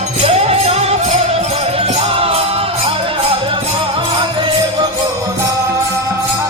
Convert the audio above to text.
हर हर Mahadev.